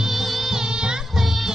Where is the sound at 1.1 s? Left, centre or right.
Centre.